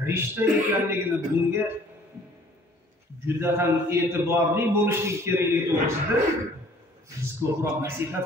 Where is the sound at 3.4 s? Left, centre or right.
Right.